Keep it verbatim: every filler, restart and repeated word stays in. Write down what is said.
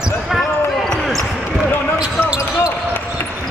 Let's go. Yo, another stop. Let's go.